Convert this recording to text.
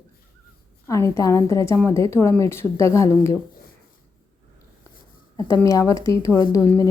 आणि त्यानंतर याच्यामध्ये थोडं मीठसुद्धा घालून घेऊ. आता मी यावरती थोडं 2 मिनिट.